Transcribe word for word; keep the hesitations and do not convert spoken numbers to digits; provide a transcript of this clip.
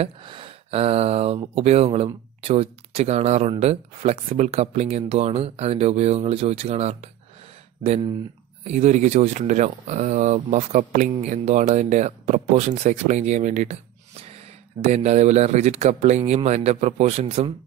ഉപയോഗങ്ങളും ചോദിച്ച് കാണാറുണ്ട്. ഫ്ലെക്സിബിൾ കപ്ലിംഗ് എന്തുവാണ്, അതിന്റെ ഉപയോഗങ്ങൾ ചോദിച്ച് കാണാറുണ്ട്. Then ഇതൊരിക്കൽ ചോദിച്ചിട്ടുണ്ട്, മഫ് കപ്ലിംഗ് എന്തുവാണ്, അതിന്റെ പ്രപ്പോർഷൻസ് എക്സ്പ്ലെയിൻ ചെയ്യാൻ വേണ്ടിയിട്ട്. Then അതേപോലെ റിജിഡ് കപ്ലിങ്ങും അതിന്റെ പ്രപ്പോർഷൻസും.